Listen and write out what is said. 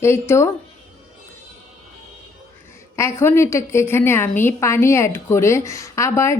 এই তো এখন এটা এখানে আমি পানি অ্যাড করে আবার